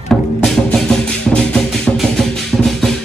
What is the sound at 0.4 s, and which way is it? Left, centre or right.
Music, centre.